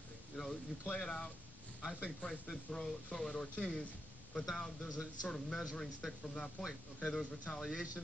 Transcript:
You know, you play it out. I think Price did throw at Ortiz, but now there's a sort of measuring stick from that point. Okay, there was retaliation.